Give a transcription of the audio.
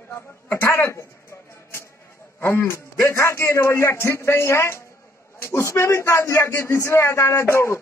18 को हम देखा कि रवैया ठीक नहीं है, उसमें भी कह दिया कि निचले अदालत जो।